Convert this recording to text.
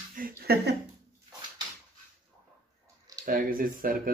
सारखं.